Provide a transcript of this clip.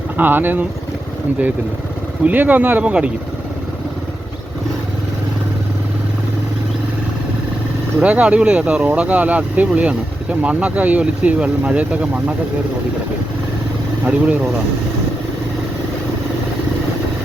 ആനയൊന്നും ഒന്നും ചെയ്യത്തില്ല. പുലിയൊക്കെ വന്നാൽ ചിലപ്പം കടിക്കും. ഇവിടെയൊക്കെ അടിപൊളി കേട്ടോ, റോഡൊക്കെ നല്ല അടിപൊളിയാണ്. പക്ഷെ മണ്ണൊക്കെ ഈ ഒലിച്ച് വെള്ളം മഴയത്തൊക്കെ മണ്ണൊക്കെ കയറി റോഡിൽ കിടക്കുകയാണ്. അടിപൊളി റോഡാണ്.